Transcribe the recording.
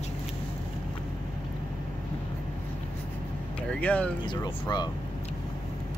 There he goes. He's a real pro.